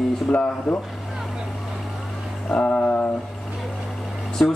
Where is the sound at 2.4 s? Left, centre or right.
Left.